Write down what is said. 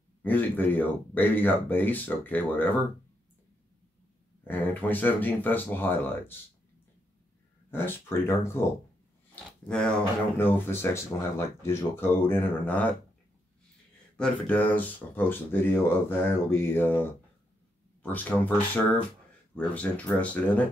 Music video, Baby Got Bass, okay, whatever. And 2017 festival highlights. That's pretty darn cool. Now, I don't know if this actually going to have like digital code in it or not. But if it does, I'll post a video of that. It'll be first come, first serve. Whoever's interested in it.